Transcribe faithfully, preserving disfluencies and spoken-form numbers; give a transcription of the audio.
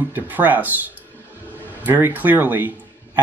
Depress very clearly.